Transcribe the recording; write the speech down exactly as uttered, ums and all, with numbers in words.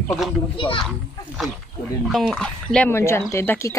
Pagong duman sa bago. Yung lemon dyan, te. Daki.